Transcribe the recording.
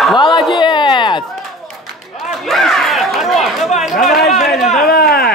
Молодец! Отлично! Хорош! Давай, давай, давай, Женя, давай!